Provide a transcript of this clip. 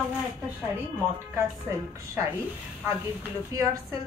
একটা শাড়ি, মটকা silk sari. আগেরগুলো pure silk.